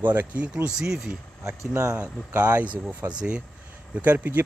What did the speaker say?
Agora aqui, inclusive, aqui no cais eu vou fazer. Eu quero pedir